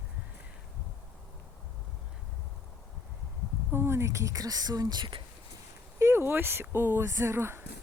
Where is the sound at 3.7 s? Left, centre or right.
Right.